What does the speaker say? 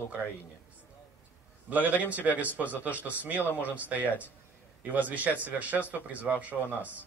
Украине. Благодарим Тебя, Господь, за то, что смело можем стоять и возвещать совершенство призвавшего нас.